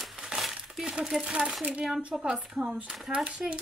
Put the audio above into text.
Bir paket tel şehriyem çok az kalmıştı. Tel şehriye.